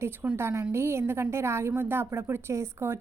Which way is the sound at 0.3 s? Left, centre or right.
Right.